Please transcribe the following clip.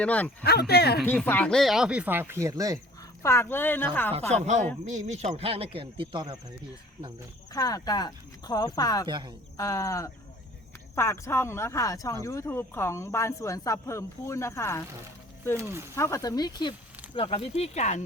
น่นอน อ้าวเต้ พี่ฝากเลยเอาพี่ฝากเพจเลย ฝากเลยนะคะ ฝากช่องเฮา เลย มีช่องทางในการติดต่อแบบไหนพี่นั่นเลย ค่ะก็ขอฝาก แปลให้ ฝากช่องนะคะ ช่อง ครับ YouTube ของบ้านสวนซับเพิ่มพูนนะคะ ครับ ซึ่งเขาก็จะมีคลิปแล้วก็วิธีการ